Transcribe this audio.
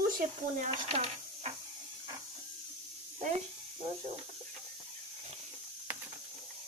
Nu se pune asta. Vezi? Nu se oprește.